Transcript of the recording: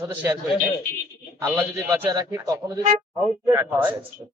সাথে শেয়ার করি নাই। আল্লাহ যদি বাঁচায় রাখে, কখনো যদি আউটলেট হয়।